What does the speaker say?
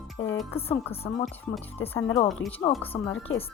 Kısım kısım motif motif desenler olduğu için o kısımları kestim.